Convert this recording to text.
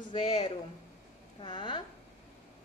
Zero, tá?